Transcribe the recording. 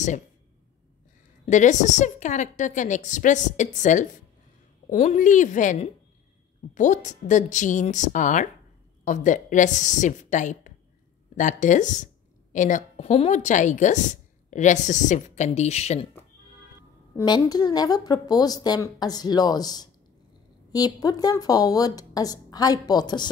The recessive character can express itself only when both the genes are of the recessive type, that is, in a homozygous recessive condition. Mendel never proposed them as laws. He put them forward as hypotheses.